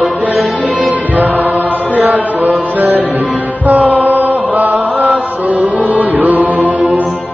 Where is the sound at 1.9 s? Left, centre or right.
Right.